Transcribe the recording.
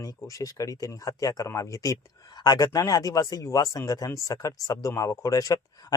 કોશિશ કરી તેની હત્યા કરવામાં આવી હતી. આ ઘટનાને આદિવાસી યુવા સંગઠન સખત શબ્દોમાં વખોડે છે.